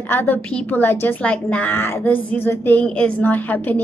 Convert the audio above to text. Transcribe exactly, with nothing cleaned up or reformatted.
Other people are just like, nah, this Zizo thing is not happening.